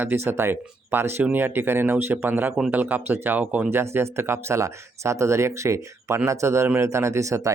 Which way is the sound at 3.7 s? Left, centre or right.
Right.